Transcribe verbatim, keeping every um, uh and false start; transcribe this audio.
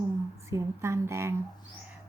สีน้ำตาลแดง